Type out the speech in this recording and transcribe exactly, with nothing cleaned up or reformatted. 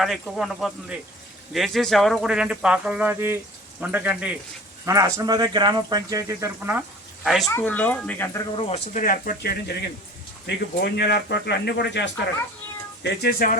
చాలా ఎక్కువగా ఉండిపోతుంది. దయచేసి ఎవరు కూడా ఇలాంటి పాకల్లో అది ఉండకండి. మన హసనాబాద్ గ్రామ పంచాయతీ తరఫున హై స్కూల్లో మీకు అందరికీ కూడా వసతులు ఏర్పాటు చేయడం జరిగింది. మీకు భోజనాల ఏర్పాట్లు అన్నీ కూడా చేస్తారు అక్కడ. దయచేసి ఎవరు.